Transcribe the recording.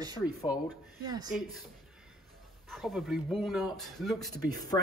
Threefold. Yes. It's probably walnut, looks to be